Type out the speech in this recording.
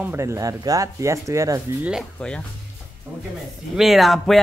Hombre, largate, ya estuvieras lejos ya. ¿Cómo que me sigue? Mira, pues.